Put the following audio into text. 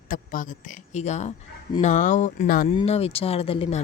ತಪ್ಪಾಗುತ್ತೆ. ಈಗ ನಾವು ನನ್ನ ವಿಚಾರದಲ್ಲಿ.